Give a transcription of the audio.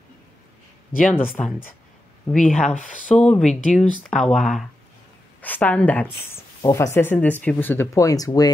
Do you understand? We have so reduced our standards of assessing these people to the point where